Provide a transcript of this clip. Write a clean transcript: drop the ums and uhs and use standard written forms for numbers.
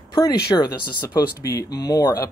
Pretty sure this is supposed to be more a